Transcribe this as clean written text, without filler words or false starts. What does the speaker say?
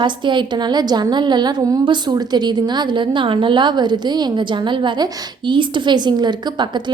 ஜாஸ்தி ஆகிட்டனால ஜன்னல்லலாம் ரொம்ப சூடு தெரியுதுங்க. அதுலேருந்து அனலாக வருது. எங்கள் ஜன்னல் வேறு ஈஸ்ட் ஃபேஸிங்கில் இருக்குது, பக்கத்தில்.